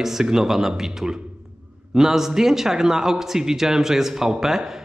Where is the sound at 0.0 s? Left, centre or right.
Centre.